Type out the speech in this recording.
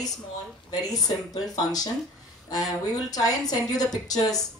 Small, very simple function. We will try and send you the pictures.